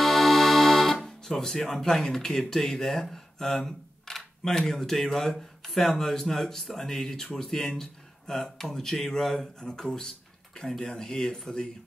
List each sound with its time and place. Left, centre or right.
0.0 s music: centre
1.0 s speech: centre